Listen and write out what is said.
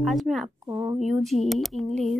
आज मैं आपको UG English.